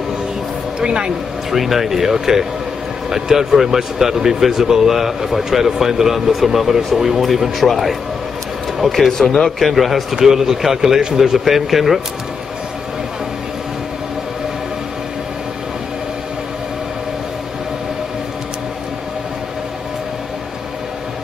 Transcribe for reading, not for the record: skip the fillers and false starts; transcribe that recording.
390. 390, okay. I doubt very much that that'll be visible if I try to find it on the thermometer, so we won't even try. Okay, so now Kendra has to do a little calculation. There's a pen, Kendra.